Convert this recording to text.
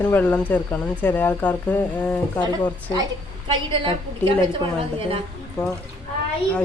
വെള്ളം ചേർക്കണം. ചില ആൾക്കാർക്ക് കറി കുറച്ച് കട്ടിയിലായിരിക്കും വേണ്ടത്. അപ്പോൾ.